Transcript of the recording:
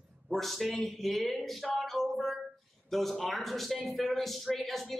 We're staying hinged on over. Those arms are staying fairly straight as we